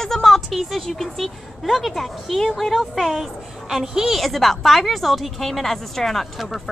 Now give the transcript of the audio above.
Is a Maltese, as you can see. Look at that cute little face. And he is about 5 years old. He came in as a stray on October